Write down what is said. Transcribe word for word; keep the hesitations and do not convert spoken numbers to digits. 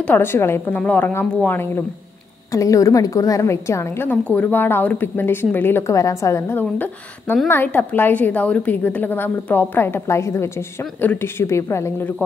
തുടച്ച് കളയും. ഇപ്പോൾ നമ്മൾ ഉറങ്ങാൻ പോവുകയാണെങ്കിലും അല്ലെങ്കിൽ ഒരു മണിക്കൂർ നേരം വെക്കുകയാണെങ്കിൽ നമുക്ക് ഒരുപാട് ആ ഒരു പിഗ്മെൻറ്റേഷൻ വെളിയിലൊക്കെ വരാൻ സാധ്യതയുണ്ട്. അതുകൊണ്ട് നന്നായിട്ട് അപ്ലൈ ചെയ്ത് ആ ഒരു പിരികത്തിലൊക്കെ നമ്മൾ പ്രോപ്പറായിട്ട് അപ്ലൈ ചെയ്ത് വെച്ചതിന് ശേഷം ഒരു ടിഷ്യൂ പേപ്പർ അല്ലെങ്കിൽ ഒരു